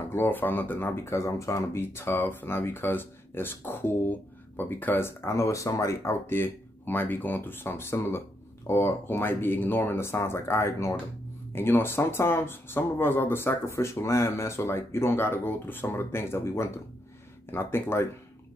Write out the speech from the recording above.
Glorify nothing, not because I'm trying to be tough, not because it's cool, but because I know there's somebody out there who might be going through something similar or who might be ignoring the signs like I ignored them. And you know, sometimes some of us are the sacrificial lamb, man. So like, you don't got to go through some of the things that we went through. And I think like